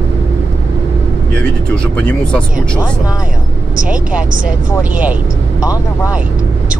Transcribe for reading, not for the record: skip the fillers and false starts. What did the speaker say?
Я, видите, уже по нему соскучился. In 1 mile, take exit 48 on the right.